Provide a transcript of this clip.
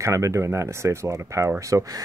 Kind of been doing that, and it saves a lot of power. So